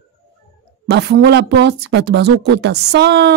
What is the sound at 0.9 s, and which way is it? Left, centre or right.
Speech, right.